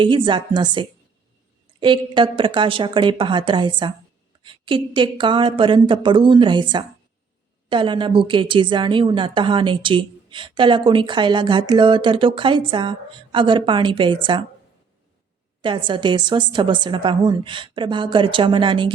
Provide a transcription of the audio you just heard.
जात नसे. एकटक प्रकाशाकडे पाहत राहायचा. कित्येक काळपर्यंत पडून राहायचा. त्याला ना भुकेची जाणीव ना तहानेची. त्याला कोणी खायला घातलं तर तो खायचा, अगर पाणी प्यायचा. त्याचं ते स्वस्थ बसणं पाहून प्रभाकरच्या मनाने.